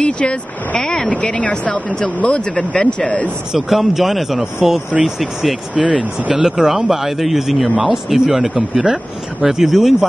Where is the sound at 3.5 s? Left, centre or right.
Centre.